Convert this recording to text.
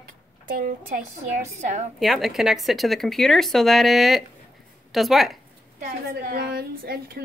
Thing to here, so. Yep, it connects it to the computer so that it does what? So that it runs and